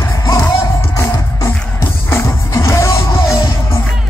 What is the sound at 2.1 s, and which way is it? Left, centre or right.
Music, left.